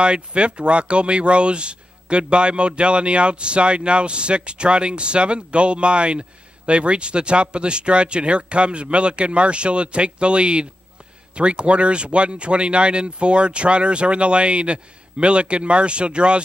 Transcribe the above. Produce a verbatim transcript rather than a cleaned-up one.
Fifth, Rockomi Rose. Goodbye Modell on the outside now six, trotting seventh, Gold Mine. They've reached the top of the stretch, and here comes Milliken Marshall to take the lead. Three quarters, one twenty-nine and four. Trotters are in the lane. Milliken Marshall draws.